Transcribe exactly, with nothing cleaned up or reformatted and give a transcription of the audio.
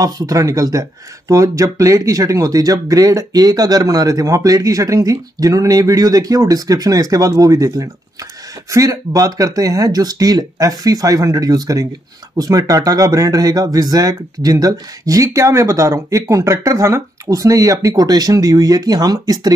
सुथरा निकलता है। तो जब प्लेट की शटरिंग होती है, जब ग्रेड ए का घर बना रहे थे वहां प्लेट की शटरिंग थी, जिन्होंने ये वीडियो देखी है वो डिस्क्रिप्शन है, इसके बाद वो भी देख लेना। फिर बात करते हैं जो steel F E five hundred use करेंगे, उसमें टाटा का ब्रांड रहेगा, विजैक, जिंदल। ये क्या मैं बता रहा हूं, एक कॉन्ट्रैक्टर था ना, उसने ये अपनी कोटेशन दी हुई है कि हम इस तरीके।